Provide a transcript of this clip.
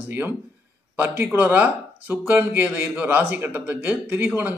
செய்யும். பர்டிகுலராக சுக்கிரன் கேது இருக்கிற ராசி கட்டத்துக்கு திரிகோணங்கள்.